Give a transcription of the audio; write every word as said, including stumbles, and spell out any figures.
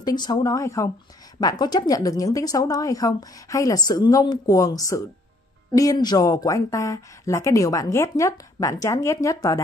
Tính xấu đó hay không? Bạn có chấp nhận được những tính xấu đó hay không? Hay là sự ngông cuồng, sự điên rồ của anh ta là cái điều bạn ghét nhất, bạn chán ghét nhất và